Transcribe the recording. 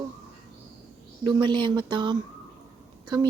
ดูแมลงมาตอม เขามี